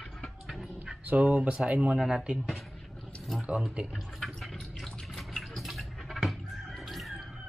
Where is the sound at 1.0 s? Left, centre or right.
Right.